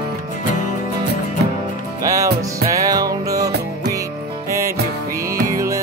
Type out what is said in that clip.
Now the sound of the wheat and you're feeling.